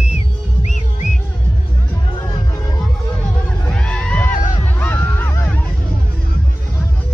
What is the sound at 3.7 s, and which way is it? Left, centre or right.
Music, centre.